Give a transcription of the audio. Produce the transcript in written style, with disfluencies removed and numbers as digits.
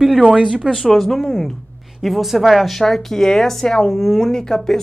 Bilhões de pessoas no mundo. E você vai achar que essa é a única pessoa.